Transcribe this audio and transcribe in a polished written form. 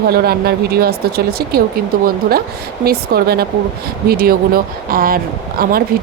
ভালো রান্নার ভিডিও আসতে চলেছে, কেউ কিন্তু বন্ধুরা মিস করবে না পুরো ভিডিওগুলো। আর আমার ভিডিও।